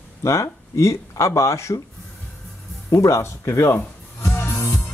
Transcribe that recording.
né? E abaixo o braço. Quer ver, ó?